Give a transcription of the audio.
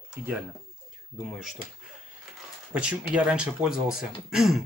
Идеально. Думаю, что... Почему я раньше пользовался